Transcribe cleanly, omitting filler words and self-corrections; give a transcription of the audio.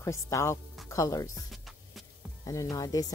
Crystal Colors. I don't know, this.